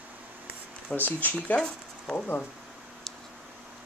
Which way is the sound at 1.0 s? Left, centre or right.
Left.